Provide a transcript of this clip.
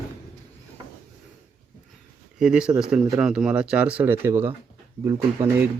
हे दिसत असतील मित्रांनो तुम्हाला चार सड आहेत. हे बघा, बिलकुल पण एक.